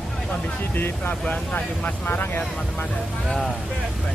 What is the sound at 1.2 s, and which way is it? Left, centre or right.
Speech, left.